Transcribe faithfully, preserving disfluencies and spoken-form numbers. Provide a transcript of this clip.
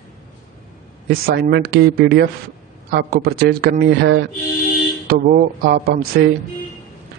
इस असाइनमेंट की P D F आपको परचेज करनी है तो वो आप हमसे।